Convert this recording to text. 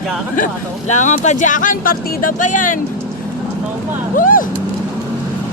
Langan padyakan, partida pa yan. Woo!